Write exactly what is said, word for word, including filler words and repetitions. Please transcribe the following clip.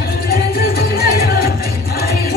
रंग।